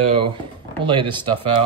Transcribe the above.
So we'll lay this stuff out.